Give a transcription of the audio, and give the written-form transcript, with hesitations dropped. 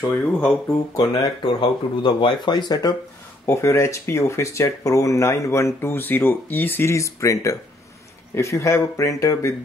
Show you how to connect or how to do the Wi-Fi setup of your HP OfficeJet Pro 9120E series printer. If you have a printer with